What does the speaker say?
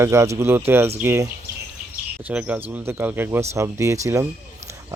গাছগুলোতে কালকে একবার সাপ দিয়েছিলাম।